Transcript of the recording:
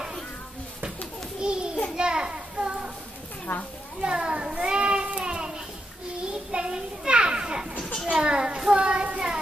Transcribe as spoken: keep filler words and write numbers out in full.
一乐高，好。乐来一本发特，乐托特。